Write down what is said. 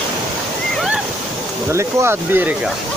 Далеко от берега.